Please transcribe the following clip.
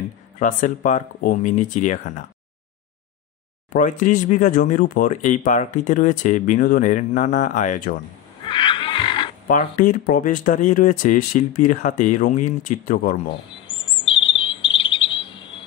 Rasel park ও mini চিড়িয়াখানা। 35 বিঘা জমির উপর এই পার্কটিতে রয়েছে বিনোদনের নানা আয়োজন। পার্কটির প্রবেশদ্বারেই রয়েছে শিল্পীর হাতে রঙিন চিত্রকর্ম।